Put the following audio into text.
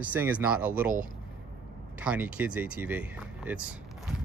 This thing is not a little tiny kid's ATV. It's